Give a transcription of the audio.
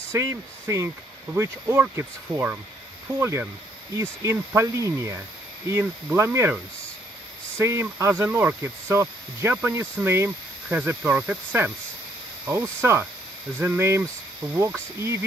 Same thing which orchids form. Pollen is in pollinia, in glomerulus, same as an orchid, so Japanese name has a perfect sense. Also, the names Vox.